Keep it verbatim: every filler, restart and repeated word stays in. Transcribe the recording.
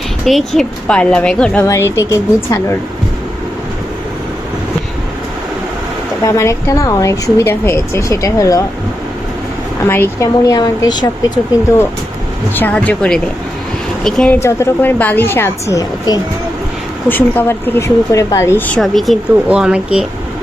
রেখে পারলাম এখন আমার এটাকে গুছানোর। তবে আমার একটা না অনেক সুবিধা হয়েছে, সেটা হলো আমার ইকরামণি আমাকে সব কিছু কিন্তু সাহায্য করে দেয়। এখানে যত রকমের বালিশ আছে, ওকে, কুশন কাভার থেকে শুরু করে বালিশ সবই কিন্তু ও আমাকে।